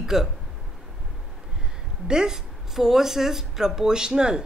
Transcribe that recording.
This force is proportional.